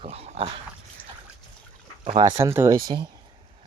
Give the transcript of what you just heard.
આ વાસણ ધોવે છે.